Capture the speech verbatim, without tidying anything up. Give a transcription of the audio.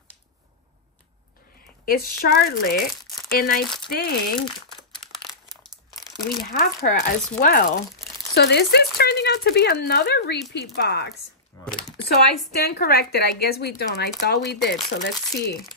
It's Charlotte, and I think we have her as well. So this is turning out to be another repeat box. So I stand corrected. I guess we don't. I thought we did. So let's see.